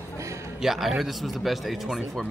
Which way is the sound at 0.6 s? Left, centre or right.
Centre.